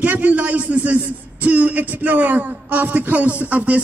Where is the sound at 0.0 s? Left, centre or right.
Right.